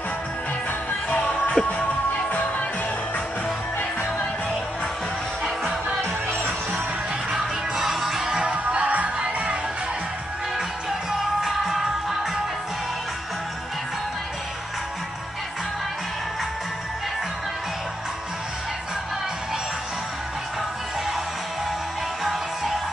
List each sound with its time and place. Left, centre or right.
1.1 s music: left
5.4 s music: centre
7.2 s music: centre
8.8 s music: right
11.1 s music: centre